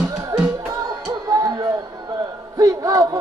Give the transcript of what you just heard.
The alphabet. The alphabet.